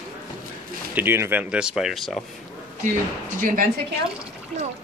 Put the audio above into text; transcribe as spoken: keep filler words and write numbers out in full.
Did you invent this by yourself? Do you, did you invent it, Cam? No.